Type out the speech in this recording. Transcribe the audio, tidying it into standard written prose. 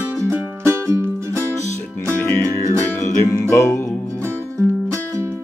Sitting here in limbo.